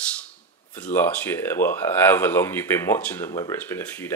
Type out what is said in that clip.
For the last year, well, however long you've been watching them, whether it's been a few